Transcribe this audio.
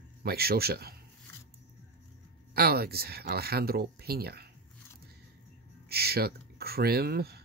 Mike Scioscia. Alejandro Pena. Chuck Krim.